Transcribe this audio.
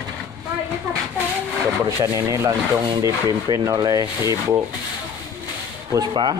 Kebersihan ini langsung dipimpin oleh Ibu Puspa.